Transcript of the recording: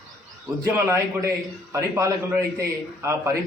ఉద్యమ నాయకుడే పరిపాలకుడైతే ఆ.